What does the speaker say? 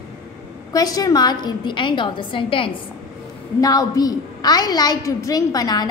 Question mark in the end of the sentence. Now B. I like to drink banana.